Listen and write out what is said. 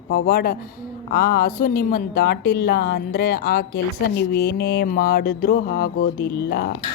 ಪವಾಡ. ಆ ಹಸು ನಿಮ್ಮನ್ನು ದಾಟಿಲ್ಲ ಅಂದರೆ ಆ ಕೆಲಸ ನೀವೇನೇ ಮಾಡಿದ್ರೂ ಆಗೋದಿಲ್ಲ.